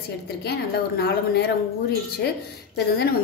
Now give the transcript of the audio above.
எடுத்திருக்கேன். நல்லா ஒரு 4 மணி நேரம் ஊறிடுச்சு. இப்போ இது வந்து நம்ம